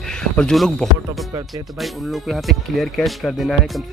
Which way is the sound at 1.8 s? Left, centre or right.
Centre.